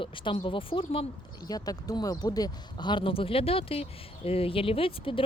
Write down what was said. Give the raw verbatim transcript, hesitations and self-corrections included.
Штамбова форма, я так думаю, буде гарно виглядати. Е, Ялівець.